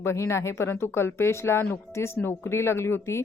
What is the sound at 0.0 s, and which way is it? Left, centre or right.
A woman's voice, left.